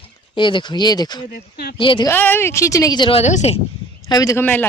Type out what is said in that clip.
ये देखो, ये देखो, ये देखो, अभी खींचने की जरूरत है उसे। अभी देखो मैं।